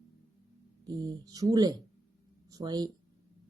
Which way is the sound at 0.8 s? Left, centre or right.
Centre.